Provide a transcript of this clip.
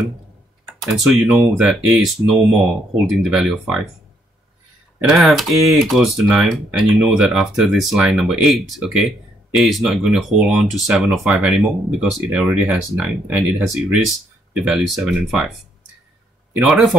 And so you know that A is no more holding the value of 5. And I have A equals to 9, and you know that after this line number 8, okay, A is not going to hold on to 7 or 5 anymore because it already has 9 and it has erased the value 7 and 5. In order for